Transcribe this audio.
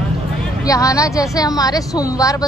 यहाँ ना जैसे हमारे सोमवार।